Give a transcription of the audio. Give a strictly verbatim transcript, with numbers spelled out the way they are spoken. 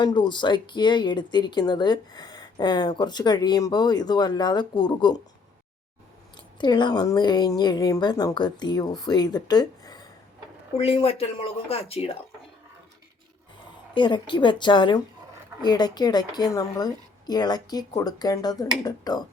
ലൂസാക്കിയ എടുത്തിരിക്കുന്നത്. കുറച്ച് കഴിയുമ്പോൾ ഇത് വല്ലാതെ കുറുകും. തിള വന്നു കഴിഞ്ഞ് കഴിയുമ്പോൾ നമുക്ക് തീ ഓഫ് ചെയ്തിട്ട് ഉള്ളിയും വറ്റൽമുളകും കാച്ചിയിടാം. ഇറക്കി വെച്ചാലും ഇടയ്ക്കിടയ്ക്ക് നമ്മൾ ഇളക്കി കൊടുക്കേണ്ടതുണ്ട് കേട്ടോ.